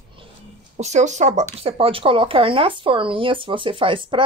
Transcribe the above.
O seu sabor, você pode colocar nas forminhas, se você faz para